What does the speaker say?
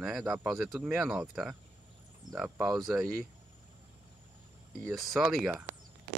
Né? Dá pausa, é tudo 69, tá? Dá pausa aí. E é só ligar.